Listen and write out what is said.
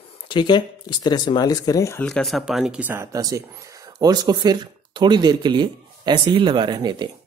ठीक है, इस तरह से मालिश करें हल्का सा पानी की सहायता से और इसको फिर थोड़ी देर के लिए ऐसे ही लगा रहने दें।